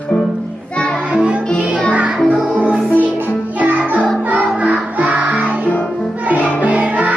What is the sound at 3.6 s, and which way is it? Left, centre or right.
Music, right.